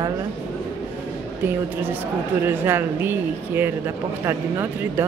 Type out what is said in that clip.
Tem outras esculturas ali, que era da Portada de Notre Dame.